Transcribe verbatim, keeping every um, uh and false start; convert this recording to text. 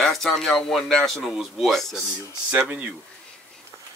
Last time y'all won national was what? Seven U. Seven U.